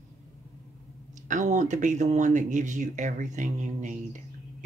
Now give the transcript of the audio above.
I want to be the one that gives you everything you need.